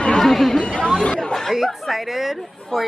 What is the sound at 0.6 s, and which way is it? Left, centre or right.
Chatter, left.